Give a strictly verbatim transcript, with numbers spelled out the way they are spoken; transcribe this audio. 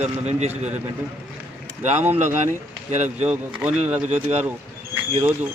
మేము చేసిన డెవలప్మెంట్ గ్రామంలో కానీ ఇలా జ్యో గోనెల రఘు జ్యోతి గారు ఈరోజు.